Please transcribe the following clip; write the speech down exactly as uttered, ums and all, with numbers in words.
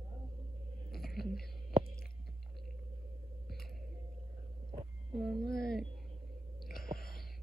My leg.